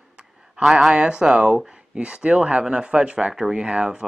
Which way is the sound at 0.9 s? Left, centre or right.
Right.